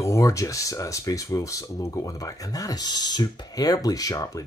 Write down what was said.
Gorgeous Space Wolves logo on the back, and that is superbly sharply